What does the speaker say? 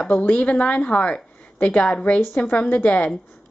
Believe in thine heart that God raised him from the dead,